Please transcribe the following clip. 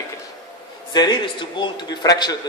The rarest bone to be fractured.